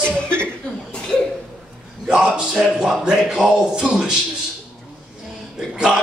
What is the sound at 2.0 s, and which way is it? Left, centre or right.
A man's voice, centre.